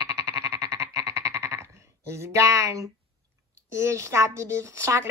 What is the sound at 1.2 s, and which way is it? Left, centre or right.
Sheep, right.